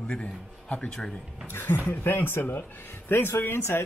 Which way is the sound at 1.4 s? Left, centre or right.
Left.